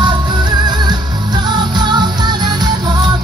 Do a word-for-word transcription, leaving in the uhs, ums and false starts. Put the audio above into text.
どこまででも。